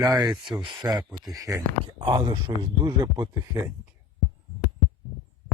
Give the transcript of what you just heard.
Ляється все потихеньки, але щось дуже потихеньки.